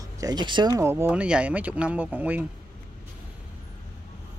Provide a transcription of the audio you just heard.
Chạy chắc sướng, ồ bô nó dày mấy chục năm bô còn nguyên.